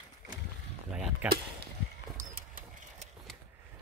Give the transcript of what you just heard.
Hyvä jätkät.